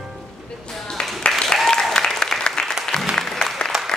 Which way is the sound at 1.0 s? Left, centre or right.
Centre.